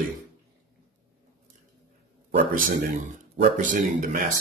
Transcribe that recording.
Representing the masses.